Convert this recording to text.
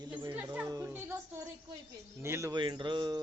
నీళ్ళు పోయిండ్రు. కుండీలో స్టోర్ ఎక్కువైపోయింది. నీళ్ళు పోయిండ్రు.